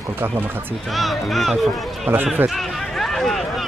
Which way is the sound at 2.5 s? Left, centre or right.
Centre.